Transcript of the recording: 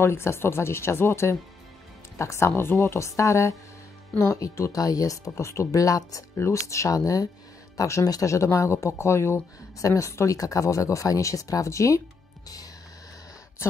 Stolik za 120 zł. Tak samo złoto stare. No i tutaj jest po prostu blat lustrzany. Także myślę, że do małego pokoju zamiast stolika kawowego fajnie się sprawdzi. Co